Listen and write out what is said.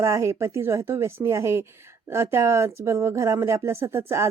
आहे, पती जो आहे तो व्यसनी आहे, त्याचबरोबर घरामध्ये आपल्या सतत.